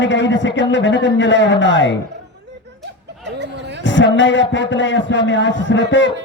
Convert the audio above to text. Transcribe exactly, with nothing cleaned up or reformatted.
ఐదు సెకండ్లు వెనుకంజలో ఉన్నాయి. సన్నయ్య పోతులయ్య స్వామి ఆశీస్సులతో.